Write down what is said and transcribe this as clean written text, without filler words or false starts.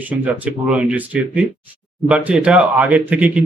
যাচ্ছে পুরো ইন্ডাস্ট্রিতে, বাট এটা আগের থেকে।